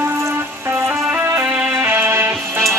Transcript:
(no speech)